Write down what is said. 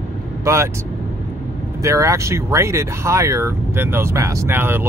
But they're actually rated higher than those masks. Now, they're a